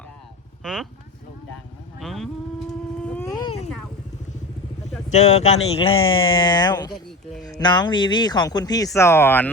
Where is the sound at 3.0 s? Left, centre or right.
Centre.